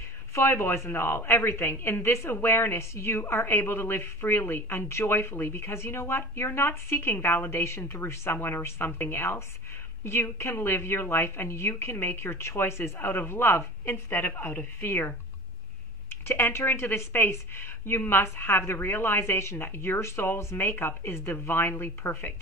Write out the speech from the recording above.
Foiboys and all, everything. In this awareness, you are able to live freely and joyfully because you know what? You're not seeking validation through someone or something else. You can live your life and you can make your choices out of love instead of out of fear. To enter into this space, you must have the realization that your soul's makeup is divinely perfect.